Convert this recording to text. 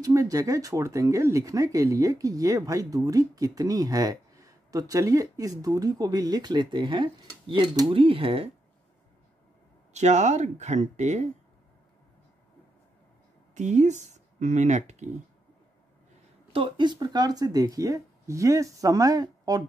में जगह छोड़ देंगे लिखने के लिए कि ये भाई दूरी कितनी है। तो चलिए इस दूरी को भी लिख लेते हैं। ये दूरी है 4 घंटे 30 मिनट की। तो इस प्रकार से देखिए ये समय और